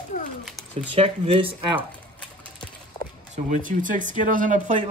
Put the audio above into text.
So check this out. So what you took Skittles in a plate.